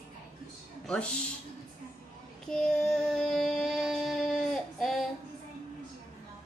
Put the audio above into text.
よし。 9。